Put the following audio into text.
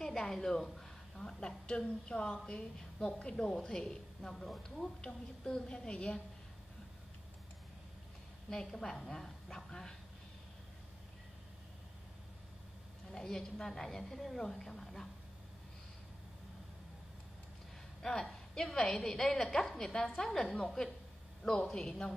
Cái đại lượng nó đặc trưng cho một cái đồ thị nồng độ thuốc trong huyết tương theo thời gian. Này các bạn đọc ha. Nãy giờ chúng ta đã giải thích hết rồi, các bạn đọc. Rồi, như vậy thì đây là cách người ta xác định một cái đồ thị nồng.